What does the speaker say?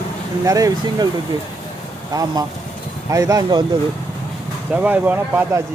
நிறைய விஷயங்கள் இருக்குது. ஆமாம், அதுதான் இங்கே வந்தது. செவ்வாய் பகவானை பார்த்தாச்சு.